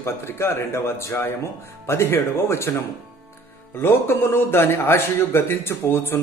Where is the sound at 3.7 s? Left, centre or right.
Left.